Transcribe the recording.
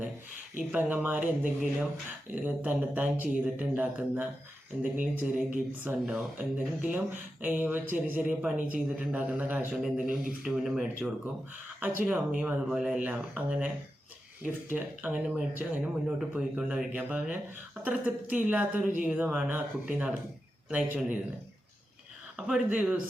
ഈ പെങ്ങന്മാരെന്തെങ്കിലും തന്നെത്താൻ ചെയ്തിട്ടുണ്ടാക്കുന്ന എന്തെങ്കിലും ചെറിയ ഗിഫ്റ്റ്സ് ഉണ്ടോ, എന്തെങ്കിലും ഈ ചെറിയ ചെറിയ പണി ചെയ്തിട്ടുണ്ടാക്കുന്ന കാശ് കൊണ്ട് എന്തെങ്കിലും ഗിഫ്റ്റ് പിന്നെ മേടിച്ചു കൊടുക്കും. അച്ഛനും അമ്മയും അതുപോലെ എല്ലാം അങ്ങനെ ഗിഫ്റ്റ് അങ്ങനെ മേടിച്ച് അങ്ങനെ മുന്നോട്ട് പോയിക്കൊണ്ടിരിക്കുക. അപ്പോൾ അവന് അത്ര തൃപ്തിയില്ലാത്തൊരു ജീവിതമാണ് ആ കുട്ടി നയിച്ചുകൊണ്ടിരുന്നത്. അപ്പോൾ ഒരു ദിവസം.